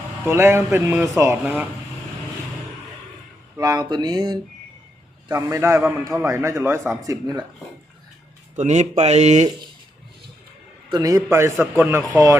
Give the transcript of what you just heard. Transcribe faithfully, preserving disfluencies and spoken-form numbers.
ตัวแรกมันเป็นมือสอดนะฮะ รางตัวนี้ จำไม่ได้ว่ามันเท่าไหร่น่าจะร้อยสามสิบนี่แหละ ตัวนี้ไป ตัวนี้ไปสกลนคร